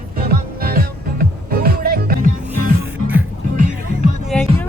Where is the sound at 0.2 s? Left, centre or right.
Right.